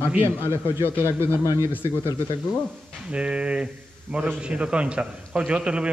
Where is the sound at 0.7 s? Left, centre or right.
Right.